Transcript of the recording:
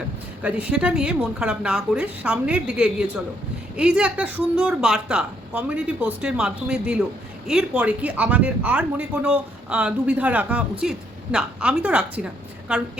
কাজে সেটা নিয়ে মন খারাপ না করে সামনের দিকে এগিয়ে চলো। এই যে একটা সুন্দর বার্তা কমিউনিটি পোস্টের মাধ্যমে দিল, এরপরে কি আমাদের আর মনে কোনো দুবিধা রাখা উচিত? না, আমি তো রাখছি না। কারণ